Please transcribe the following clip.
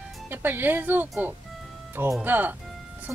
やっぱり冷蔵庫がそ